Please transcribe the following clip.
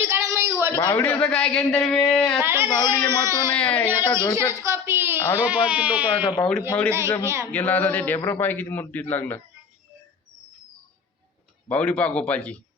बावडीचं काय घेणं तरी बे, आता बावडीले महत्व नाही आहे. एका झोडप्यात आडवं पालती लोक. आता बावडी फावडी तिथं गेला. आता ते ढेबरं पाय किती मोठी लागलं. बावडी पा गोपालची.